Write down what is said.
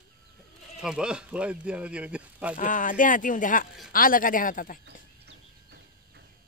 थांबा, होय, ध्यानात येऊ दे. हा, ध्यानात येऊन द्या. हा, आलं का ध्यानात आता?